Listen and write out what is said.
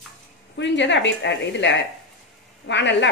புழிஞ்சதை அப்படியே இதில் வானல்ல.